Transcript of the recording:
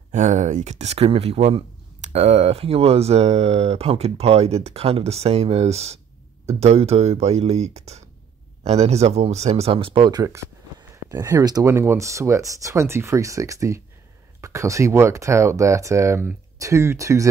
You could disagree if you want. I think it was Pumpkin Pie did kind of the same as Dodo, but he leaked. And then his other one was the same as I'm a Boltrix. Then here is the winning one, Sweats, 2360, because he worked out that 220